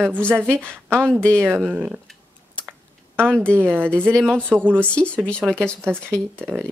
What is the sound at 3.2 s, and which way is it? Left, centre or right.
Speech, centre.